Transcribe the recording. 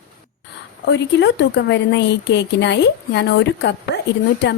1 kilo തൂക്കം വരുന്ന ഈ കേക്കിനായി ഞാൻ 1 കപ്പ് 250